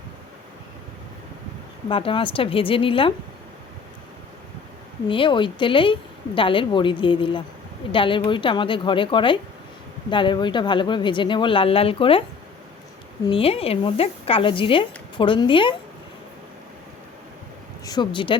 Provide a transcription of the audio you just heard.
বাটা মাছটা ভেজে নিলাম, নিয়ে ওই তেলেই ডালের বড়ি দিয়ে দিলাম। এই ডালের বড়িটা আমাদের ঘরে করাই। ডালের বড়িটা ভালো করে ভেজে নেব লাল লাল করে, নিয়ে এর মধ্যে কালো জিরে ফোড়ন দিয়ে সবজিটা।